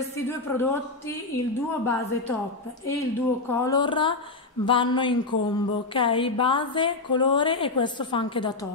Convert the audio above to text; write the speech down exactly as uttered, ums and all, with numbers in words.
Questi due prodotti, il duo base top e il duo color, vanno in combo, ok? Base, colore e questo fa anche da top.